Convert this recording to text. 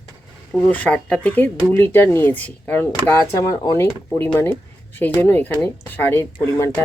পুরো সারটা থেকে 2 লিটার নিয়েছি, কারণ গাছ আমার অনেক পরিমাণে, সেই জন্য এখানে সারের পরিমাণটা।